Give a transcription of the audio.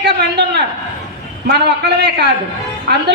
మంది ఉన్నారు, మనం ఒక్కడమే కాదు. అందులో.